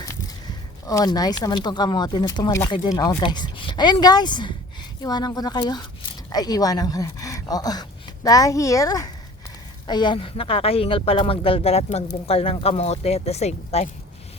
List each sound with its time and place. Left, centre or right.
0.9 s speech: centre